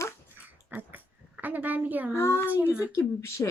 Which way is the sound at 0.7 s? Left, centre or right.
Right.